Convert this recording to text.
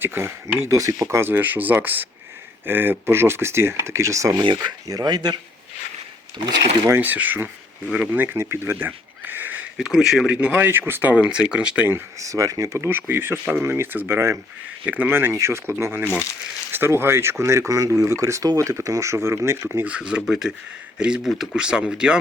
Мій досвід показує, що ЗАКС по жорсткості такий же самий, як і Райдер. Тому сподіваємося, що виробник не підведе. Відкручуємо рідну гаєчку, ставимо цей кронштейн з верхньою подушкою і все ставимо на місце, збираємо. Як на мене, нічого складного нема. Стару гаєчку не рекомендую використовувати, тому що виробник тут міг зробити різьбу таку ж саму в діаметрі.